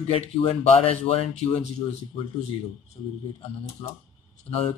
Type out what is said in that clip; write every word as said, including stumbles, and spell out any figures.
Get Q N bar as one and Q N zero is equal to zero. So we'll get another clock. So now you